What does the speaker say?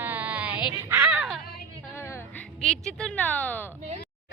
గిచ్చుతున్నావు.